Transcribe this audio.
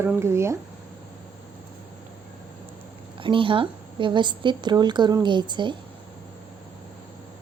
करून घेऊया आणि हा व्यवस्थित रोल करून घ्यायचा आहे.